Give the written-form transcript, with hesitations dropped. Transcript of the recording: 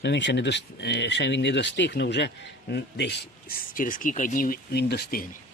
Ну, він ще він не достиг, але вже десь через кілька днів він достигне.